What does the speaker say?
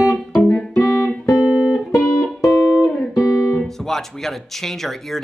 So watch, we got to change our ear.